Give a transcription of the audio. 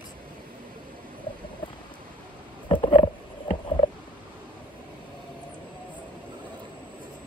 (no speech)